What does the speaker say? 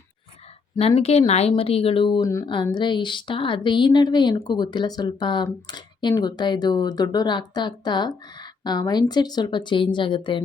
ನನಗೆ ನಾಯಿ ಮರಿಗಳು ಅಂದರೆ ಇಷ್ಟ. ಆದರೆ ಈ ನಡುವೆ ಏನಕ್ಕೂ ಗೊತ್ತಿಲ್ಲ, ಸ್ವಲ್ಪ ಏನು ಗೊತ್ತಾ, ಇದು ದೊಡ್ಡೋರು ಆಗ್ತಾ ಆಗ್ತಾ ಮೈಂಡ್ಸೆಟ್ ಸ್ವಲ್ಪ ಚೇಂಜ್ ಆಗುತ್ತೆ.